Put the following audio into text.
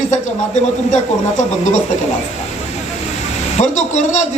पोलिसाच्या माध्यमातून त्या कोरोनाचा बंदोबस्त केला असता, परंतु कोरोना.